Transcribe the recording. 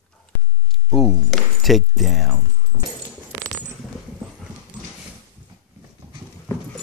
Ooh, takedown.